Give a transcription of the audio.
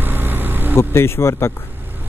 गुप्तेश्वर तक।